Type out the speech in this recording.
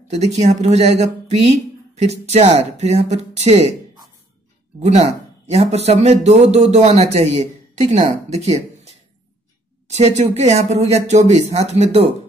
तो देखिए यहाँ पर हो जाएगा P, फिर 4, फिर यहाँ पर 6 गुना, यहाँ पर सब में 2 2 2 आना चाहिए, ठीक ना। देखिए 6 चौके यहाँ पर हो गया 24, हाथ में 2।